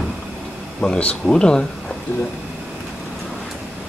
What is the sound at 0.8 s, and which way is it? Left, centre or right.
Speech, centre.